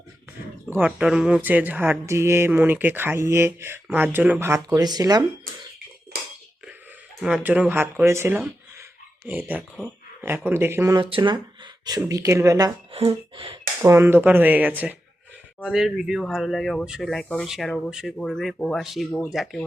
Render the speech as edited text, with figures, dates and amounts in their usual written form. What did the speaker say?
ঘরটর মুছে ঝাড় দিয়ে মণিকে খাইয়ে মার জন্য ভাত করেছিলাম, এই দেখো এখন দেখে মনে হচ্ছে না বিকেলবেলা, অন্ধকার হয়ে গেছে। আমাদের ভিডিও ভালো লাগে অবশ্যই like, comment, share অবশ্যই করবে। প্রবাসী বউ যাকে।